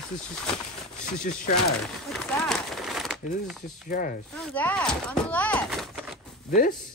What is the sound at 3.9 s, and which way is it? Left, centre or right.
Speech, left.